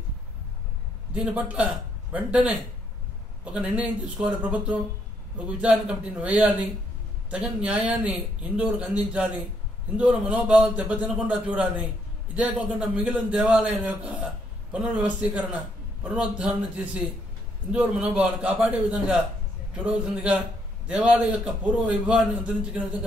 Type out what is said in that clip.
దీని పట్ల వెంటనే ఒక నిర్ణయం తీసుకోవాలి ప్రభుత్వం. ఒక విచారణ కమిటీని వేయాలి. తగిన న్యాయాన్ని హిందువులకు అందించాలి. హిందువుల మనోభావాలు దెబ్బతినకుండా చూడాలి. ఇదే కాకుండా మిగిలిన దేవాలయాల యొక్క పునర్వ్యవస్థీకరణ, పునరుద్ధరణ చేసి హిందువుల మనోభావాలు కాపాడే విధంగా చూడవలసిందిగా, దేవాలయ యొక్క పూర్వ వైభవాన్ని అంతరించుకునే విధంగా.